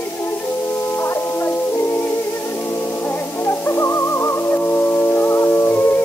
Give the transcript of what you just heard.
(no speech)